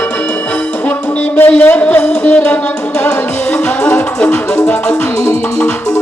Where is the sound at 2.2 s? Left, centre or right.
Left.